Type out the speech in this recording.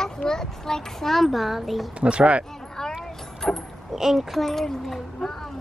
Looks like somebody. That's right. And ours and Claire's and Mom.